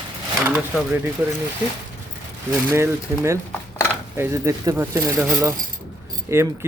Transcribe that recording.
এগুলো সব রেডি করে নিয়েছি, মেল ফিমেল। এই যে দেখতে পাচ্ছেন, এটা হলো এম।